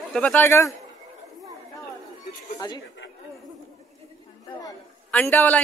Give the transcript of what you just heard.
तो बताएगा? हाँ जी, अंडा वाला।